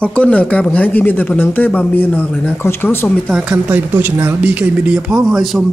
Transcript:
អរគុណការបង្ហាញគឺមានតែប៉ុណ្ណឹងទេបើមានកន្លែងណាខុសឆ្គងសូមមេត្តាខន្តីបន្ទោស Channel BK Media ផងហើយសូម។